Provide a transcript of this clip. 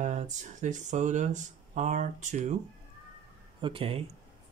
These folders are two. Okay.